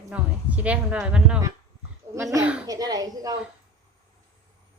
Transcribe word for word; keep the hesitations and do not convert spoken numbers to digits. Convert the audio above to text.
หน่อยสิได้คนว่าบ้านนอก มันเฮ็ดอะไรคือเก่า